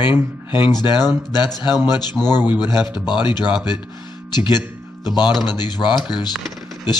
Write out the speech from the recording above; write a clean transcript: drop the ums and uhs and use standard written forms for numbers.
Hangs down, that's how much more we would have to body drop it to get the bottom of these rockers. The